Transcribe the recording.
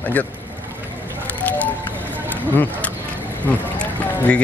Lanjut. Gigit.